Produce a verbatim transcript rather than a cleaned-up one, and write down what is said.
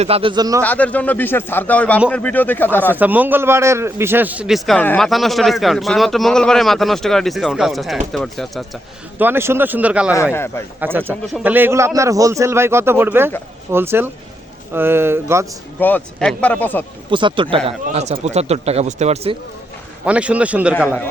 তাদের জন্য তাদের জন্য বিশেষ ছাড় দেওয়া হবে আপনার ভিডিও দেখা যারা। আচ্ছা আচ্ছা, মঙ্গলবারের বিশেষ ডিসকাউন্ট, হ্যাঁ, মাথা নষ্ট মঙ্গলবারের ডিসকাউন্ট, শুধুমাত্র মঙ্গলবারে মাথা নষ্ট করা ডিসকাউন্ট। আচ্ছা আচ্ছা, হ্যাঁ। বুঝতে পারছি। আচ্ছা আচ্ছা, তো অনেক সুন্দর সুন্দর কালার ভাই। হ্যাঁ, ভাই। অনেক আচ্ছা আচ্ছা, সুন্দর সুন্দর তাহলে এগুলো আপনার হোলসেল ভাই কত পড়বে? হোলসেল গজ? গজ একবারে পঁচাত্তর। পঁচাত্তর টাকা। আচ্ছা, পঁচাত্তর টাকা, বুঝতে পারছি। অনেক সুন্দর সুন্দর কালার।